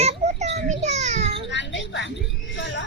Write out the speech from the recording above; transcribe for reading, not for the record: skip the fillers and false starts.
গান দেখবা? চলো।